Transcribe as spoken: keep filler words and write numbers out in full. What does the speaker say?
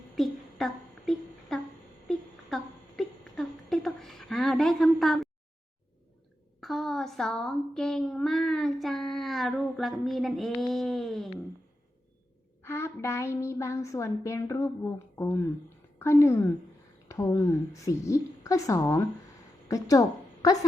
ติ๊กตอกติ๊กตอกติ๊กตอกติ๊กตอกติ๊กตอกอ้าวได้คำตอบ ข้อ สอง เก่งมากจ้า ลูกรักบี้นั่นเอง ภาพใดมีบางส่วนเป็นรูปวงกลม ข้อ หนึ่ง ธงสี ข้อ สอง กระจก ข้อ